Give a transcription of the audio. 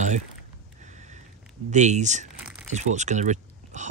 These is what's going to